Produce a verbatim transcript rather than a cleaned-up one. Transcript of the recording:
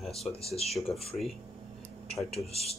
Uh, so this is sugar free. Try to